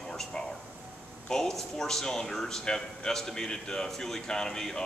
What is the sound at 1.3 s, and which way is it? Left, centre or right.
Speech, centre.